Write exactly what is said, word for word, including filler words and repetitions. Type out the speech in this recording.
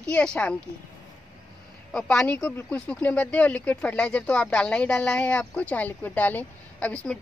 की या शाम की। और पानी को बिल्कुल सूखने मत दें। और लिक्विड फर्टिलाइज़र तो आप डालना ही डालना है आपको, चाहे लिक्विड डालें। अब इसमें।